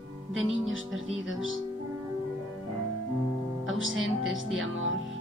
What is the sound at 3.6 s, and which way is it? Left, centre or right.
Speech, right.